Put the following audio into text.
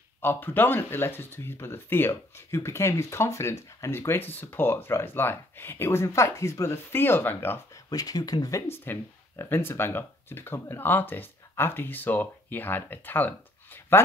Are predominantly letters to his brother Theo, who became his confidant and his greatest support throughout his life. It was in fact his brother Theo van Gogh who convinced him, Vincent van Gogh, to become an artist after he saw he had a talent. Van